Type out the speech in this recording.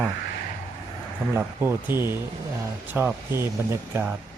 สำหรับผู้ที่ ชอบที่บรรยากาศ